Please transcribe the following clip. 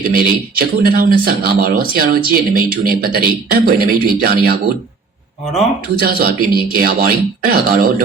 ပေမဲ့လေယခု2025မှာတော့ဆရာတော်ကြီးရဲ့နမိတ်ထူနဲ့ပတ်သက်တဲ့အံ့ဖွယ်နမိတ်တွေပြနေရကို ဟောနော် ထူးခြားစွာတွေ့မြင်ခဲ့ရပါတယ်။အဲ့ဒါကတော့